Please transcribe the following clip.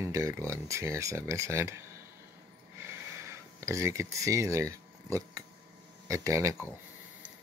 Windowed ones here side by side. As you can see, they look identical.